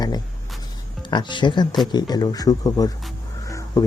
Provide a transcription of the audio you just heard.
আর সেখান থেকেই এলো সুখবর।